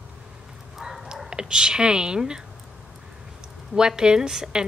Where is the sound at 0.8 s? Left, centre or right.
Centre.